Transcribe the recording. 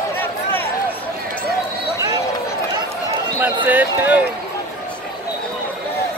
Come on, Sid, go.